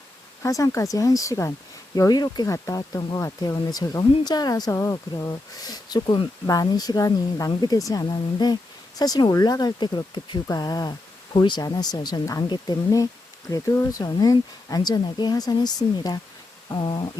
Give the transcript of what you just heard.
하산까지 1시간 여유롭게 갔다 왔던 것 같아요. 근데 제가 혼자라서 조금 많은 시간이 낭비되지 않았는데 사실은 올라갈 때 그렇게 view가 보이지 않았어요. 저는 안개 때문에. 그래도 저는 안전하게 하산했습니다.